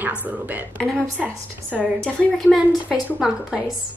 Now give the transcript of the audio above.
House a little bit, and I'm obsessed. So definitely recommend Facebook Marketplace.